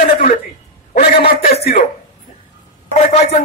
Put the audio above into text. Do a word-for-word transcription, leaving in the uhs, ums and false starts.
তুলেছি, ওনাকে মারতে এসেছিল। কয়েকজন।